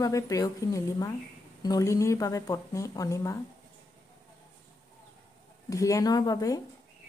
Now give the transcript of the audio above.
বাবে প্ৰেয়সী নীলিমা, নলিনীৰ বাবে পত্নী অনিমা, ধীৰেণৰ বাবে।